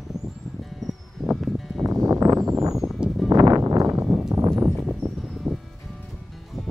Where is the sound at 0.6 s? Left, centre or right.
Centre.